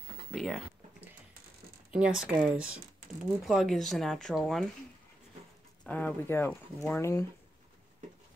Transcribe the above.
But yeah. And yes, guys, the blue plug is the natural one. We got warning.